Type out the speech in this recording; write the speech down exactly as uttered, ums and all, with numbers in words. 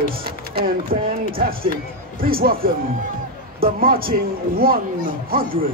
And fantastic. Please welcome the Marching one hundred.